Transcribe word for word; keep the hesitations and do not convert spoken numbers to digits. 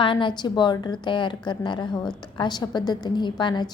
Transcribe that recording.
पानाची बॉर्डर तयार करणार आहोत. अशा पद्धतीने ही पानाची.